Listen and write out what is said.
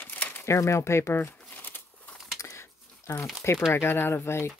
Airmail paper. Paper I got out of a